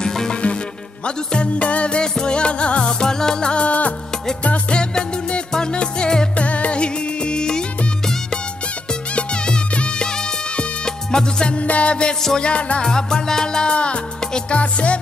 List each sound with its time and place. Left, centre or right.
0.0 s music: centre
0.3 s music: left
3.6 s music: left
6.3 s music: left
9.1 s music: left
11.5 s music: left
12.8 s music: centre